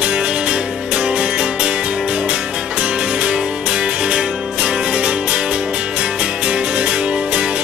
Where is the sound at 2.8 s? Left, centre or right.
Right.